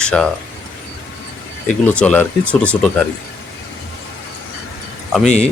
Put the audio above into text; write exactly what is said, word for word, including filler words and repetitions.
রিক্সা এগুলো চলে আর কি, ছোট ছোট গাড়ি। আমি।